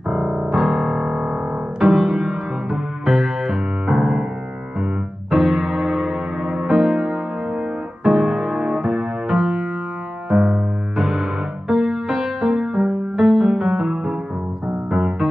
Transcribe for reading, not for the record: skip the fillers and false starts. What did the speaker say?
(no speech)